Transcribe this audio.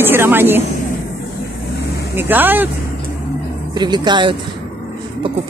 Вечером они мигают, привлекают покупателей.